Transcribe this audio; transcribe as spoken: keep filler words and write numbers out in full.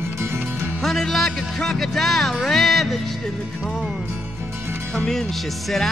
Hunted like a crocodile, ravaged in the corn. Come in, she said.